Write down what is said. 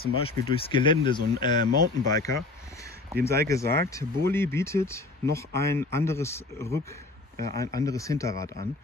Zum Beispiel durchs Gelände, so ein Mountainbiker, dem sei gesagt, Boli bietet noch ein anderes Hinterrad an.